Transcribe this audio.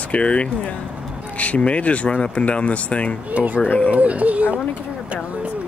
Scary. Yeah. She may just run up and down this thing over and over. I want to get her a balance.